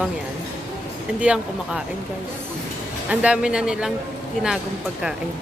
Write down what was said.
Yan. Hindi yan kumakain, guys. Ang dami na nilang tinagong pagkain.